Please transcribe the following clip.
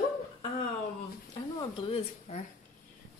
I don't know what blue is for.